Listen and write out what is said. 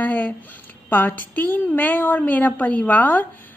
है। पाठ 3, मैं और मेरा परिवार।